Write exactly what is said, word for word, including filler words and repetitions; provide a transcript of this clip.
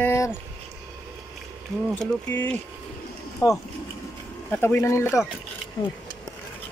Hmm, Saluki. Oh. Nataboy na nila to. Hmm.